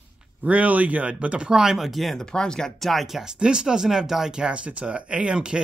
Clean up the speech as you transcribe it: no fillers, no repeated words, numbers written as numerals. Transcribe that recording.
Really good. But the Prime, again, the Prime's got die cast. This doesn't have die cast. It's a AMK